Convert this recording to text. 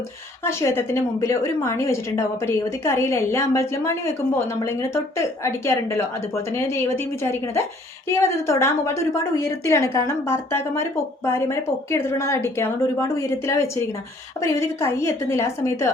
ആ ക്ഷേത്രത്തിന്റെ മുമ്പിൽ ഒരു മണി വെച്ചിട്ടുണ്ടാവും. അപ്പോൾ രേവതിക്ക് അറിയില്ല, എല്ലാ അമ്പലത്തിലും മണി വെക്കുമ്പോൾ നമ്മളിങ്ങനെ തൊട്ട് അടിക്കാറുണ്ടല്ലോ, അതുപോലെ തന്നെയാണ് രേവതിയും വിചാരിക്കണത്. രേവതി അത് തൊടാൻ പോകുമ്പോൾ അത് ഒരുപാട് ഉയരത്തിലാണ്. കാരണം ഭർത്താക്കന്മാർ ഭാര്യമാരെ പൊക്കി എടുത്തിട്ടാണ് അത് അടിക്കുക. അതുകൊണ്ട് ഒരുപാട് ഉയരത്തിലാണ് വെച്ചിരിക്കണം. അപ്പോൾ രേവതിക്ക് കൈ എത്തുന്നില്ല. ആ സമയത്ത്.